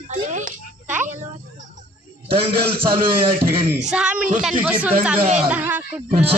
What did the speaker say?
काय? दंगल चालू आहे या ठिकाणी. 6 मिनिटांपासून चालू आहे. 10 कुठं?